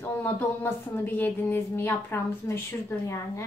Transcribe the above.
Dolmasını bir yediniz mi? Yaprağımız meşhurdur yani.